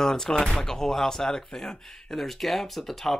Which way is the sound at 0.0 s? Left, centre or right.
Centre.